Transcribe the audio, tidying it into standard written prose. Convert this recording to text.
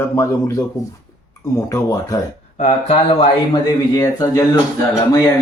माझ्या मुलीचा खूप मोठा वाटा आहे. काल वाईमध्ये विजयाचा जल्लोष झाला, मग या.